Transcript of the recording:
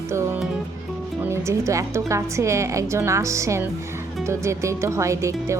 তো উনি যেহেতু এত কাছে একজন আসছেন, তো যেতেই তো হয় দেখতে।